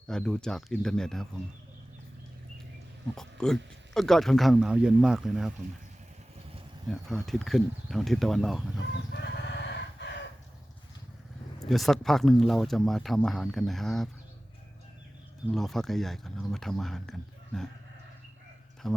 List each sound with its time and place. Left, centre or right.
0.1 s speech: centre
3.2 s speech: centre
6.9 s speech: centre
9.1 s chicken: left
11.6 s speech: centre
15.5 s speech: centre
18.8 s speech: centre